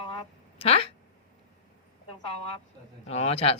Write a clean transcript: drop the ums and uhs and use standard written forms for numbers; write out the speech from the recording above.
ครับ ฮะ ฉะเชิงเทราครับ อ๋อฉะ